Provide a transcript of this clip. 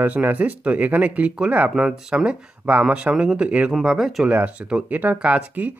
Assist. তো এখানে click করলে আপনার সামনে বা আমার সামনে কিন্তু এরকমভাবে চলে আসছে। তো এটার কাজ কি?